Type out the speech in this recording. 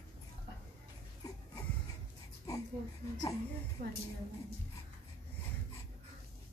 बोक्नु छैन।